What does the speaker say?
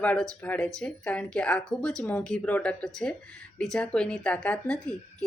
વાળો જ ફાડે છે, કારણ કે આ ખૂબ જ મોંઘી પ્રોડક્ટ છે. બીજા કોઈની તાકાત નથી કે.